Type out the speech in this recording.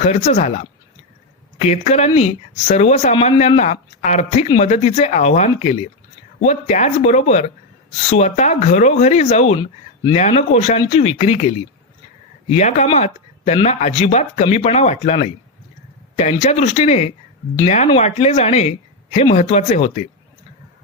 खर्च झाला. केतकरांनी सर्वसामान्यांना आर्थिक मदतीचे आवाहन केले व त्याचबरोबर स्वतः घरोघरी जाऊन ज्ञानकोशांची विक्री केली. या कामात त्यांना अजिबात कमीपणा वाटला नाही. त्यांच्या दृष्टीने ज्ञान वाटले जाणे हे महत्त्वाचे होते.